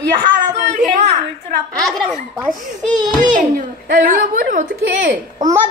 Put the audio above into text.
이 할아버지가. 울트라. 아, 그냥 마시. 야, 여기가 보시면 어떡해. 엄마.